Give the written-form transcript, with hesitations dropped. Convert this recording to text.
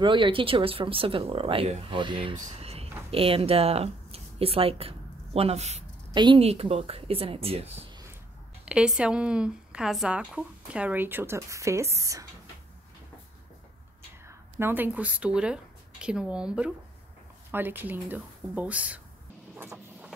Your teacher was from Savile Row, right? Yeah, Hardy Amies. And it's like one of a unique book, isn't it? Yes. Esse é um casaco que a Rachel fez. Não tem costura aqui no ombro. Olha que lindo o bolso.